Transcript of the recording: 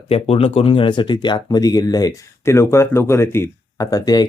त्या पूर्ण करून घेण्यासाठी ते आतमध्ये गेलेले आहेत. ते लवकरात लवकर येतील. आता ते.